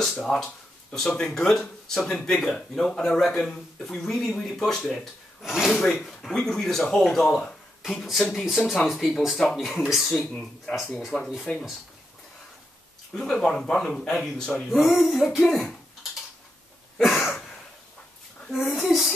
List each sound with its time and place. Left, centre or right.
0.0 s speech: centre
5.4 s speech: centre
5.7 s speech: centre
8.0 s speech: centre
13.1 s speech: centre
14.8 s speech: centre
17.0 s a sound: centre
17.3 s a sound: centre
18.5 s speech: centre